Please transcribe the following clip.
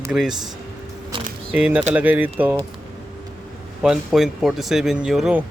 Greece. Eh, nakalagay dito 1.47 euro.